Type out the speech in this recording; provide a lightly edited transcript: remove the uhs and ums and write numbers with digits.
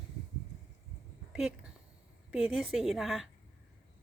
พริก ปีที่4นะคะ